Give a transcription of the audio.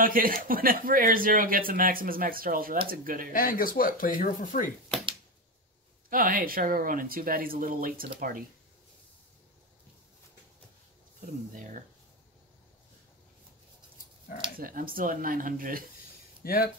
Okay, whenever Air Zero gets a Maximus Maxtar Ultra, that's a good Air Zero. And guess what? Play a hero for free. Oh, hey, Shargo Ronin. Too bad he's a little late to the party. Put him there. All right. I'm still at 900. Yep.